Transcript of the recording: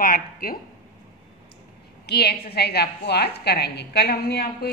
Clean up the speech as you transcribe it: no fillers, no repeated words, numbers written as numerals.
Part की exercise आपको आज कराएंगे। कल हमने आपको।